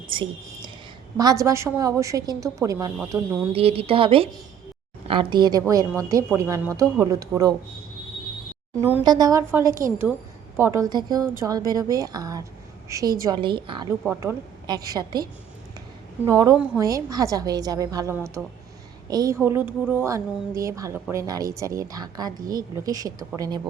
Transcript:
ভাজবার সময় অবশ্যই কিন্তু পরিমাণ মতো নুন দিয়ে দিতে হবে, আর দিয়ে দেবো এর মধ্যে পরিমাণ মতো হলুদ গুঁড়ো। নুনটা দেওয়ার ফলে কিন্তু পটল থেকেও জল বেরোবে, আর সেই জলেই আলু পটল একসাথে নরম হয়ে ভাজা হয়ে যাবে ভালো মতো। এই হলুদ গুঁড়ো আর নুন দিয়ে ভালো করে নাড়িয়ে চাড়িয়ে ঢাকা দিয়ে এগুলোকে সেদ্ধ করে নেব।